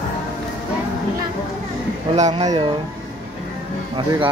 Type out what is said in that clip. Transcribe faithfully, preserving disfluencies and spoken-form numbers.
Wala ngayon. Kasi.